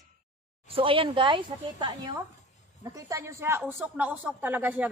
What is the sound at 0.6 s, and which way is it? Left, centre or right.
Speech, right.